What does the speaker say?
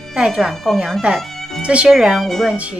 待转供养等。这些人无论其